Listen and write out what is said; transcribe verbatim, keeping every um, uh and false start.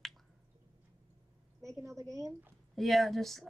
Make another game? Yeah, just.